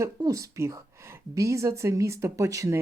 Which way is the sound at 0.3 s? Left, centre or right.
Right.